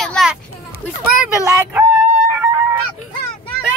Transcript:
Like, we swerving like.